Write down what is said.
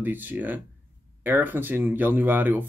Traditie, hè. Ergens in januari of